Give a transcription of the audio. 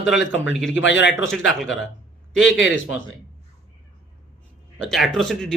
मंत्रालयात कंप्लेंट केली की माझ्यावर ॲट्रॉसिटी दाखल करा, ते काही रिस्पॉन्स नाही. ते ॲट्रॉसिटी.